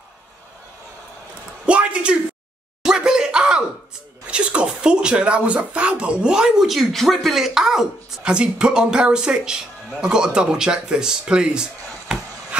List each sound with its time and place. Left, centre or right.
1.7 s speech: centre
2.8 s a sound: centre
4.3 s speech: centre